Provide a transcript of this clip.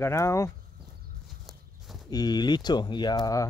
Ganado. Y listo, ya.